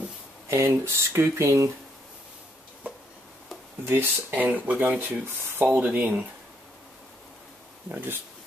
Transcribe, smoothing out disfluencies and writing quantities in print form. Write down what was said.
And scoop in this, and we're going to fold it in. Now just